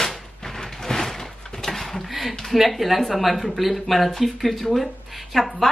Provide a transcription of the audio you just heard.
Merkt ihr langsam mein Problem mit meiner Tiefkühltruhe? Ich habe